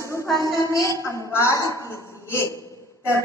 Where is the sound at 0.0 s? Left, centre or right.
Left.